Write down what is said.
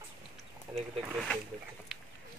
देख देख देख देख देख।